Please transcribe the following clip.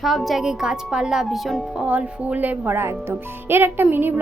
সব জায়গায় গাছপালা, ভীষণ ফল ফুলে ভরা একদম। এর একটা মিনি।